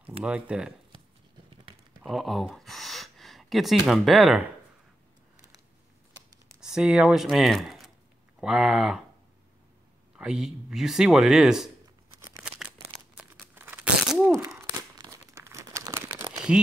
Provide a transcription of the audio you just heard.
Like that. Uh-oh. Gets even better. See, I wish, man. Wow. You see what it is. Woo.